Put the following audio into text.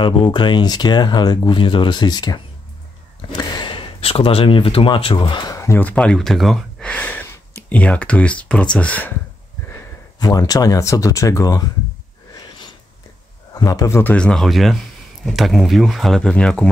Albo ukraińskie, ale głównie to rosyjskie. Szkoda, że mi nie wytłumaczył, nie odpalił tego, jak to jest proces włączania, co do czego. Na pewno to jest na chodzie, tak mówił, ale pewnie.